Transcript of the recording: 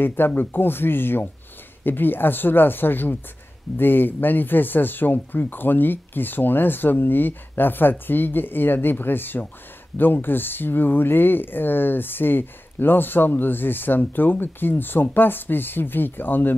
Véritable confusion. Et puis à cela s'ajoutent des manifestations plus chroniques qui sont l'insomnie, la fatigue et la dépression. Donc, si vous voulez, c'est l'ensemble de ces symptômes qui ne sont pas spécifiques en eux.